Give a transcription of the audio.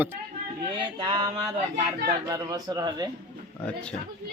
বিয়ে তা আমার 10-12 বছর হবে। আচ্ছা।